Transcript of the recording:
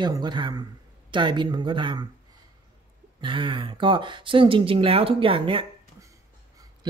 ผมก็ทำจ่ายบิลผมก็ทำ ก็ซึ่งจริง ๆ แล้วทุกอย่างเนี้ย